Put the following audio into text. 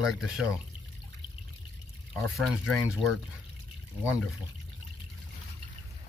Like to show. Our friend's drains work wonderful.